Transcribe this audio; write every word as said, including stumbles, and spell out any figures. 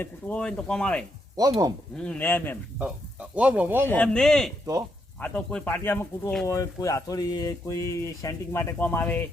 કૂટવો હોય ને તો કોમ આવે. ઓમ ઓમ. હમ એમ એમ. અ, ઓમ ઓમ ઓમ. એમ નહીં. તો? આ તો કોઈ પાટિયામાં કૂટવો હોય, કોઈ હાથોડી, કોઈ સેન્ટિંગ માટે કોમ આવે.